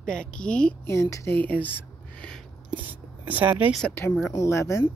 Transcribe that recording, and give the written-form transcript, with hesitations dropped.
Becky, and today is Saturday, September 11th.